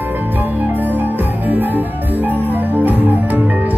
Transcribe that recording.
(no speech)